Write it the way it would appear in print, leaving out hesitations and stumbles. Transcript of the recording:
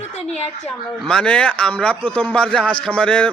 নিয়ে আসছি আমরা। মানে আমরা প্রথমবার যে হাঁস খামারে।